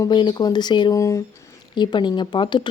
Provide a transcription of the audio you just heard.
மொபைலுக்கு வந்து சேரும். இப்போ நீங்கள் பார்த்துட்டு.